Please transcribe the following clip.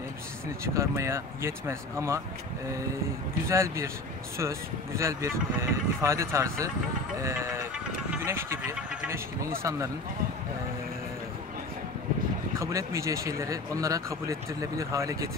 Elbisesini çıkarmaya yetmez ama güzel bir söz, güzel bir ifade tarzı bir güneş gibi insanların kabul etmeyeceği şeyleri onlara kabul ettirilebilir hale getirir.